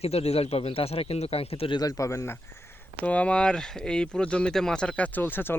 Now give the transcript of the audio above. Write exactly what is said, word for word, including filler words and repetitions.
Result পাবেন, তাছাড়া কিন্তু কাঙ্ক্ষিত রেজাল্ট পাবেন না। তো আমার এই পুরো জমিতে মাচার কাজ চলছে। চলো।